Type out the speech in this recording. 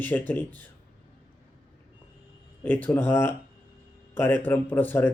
330 इथून हा कार्यक्रम प्रसारित.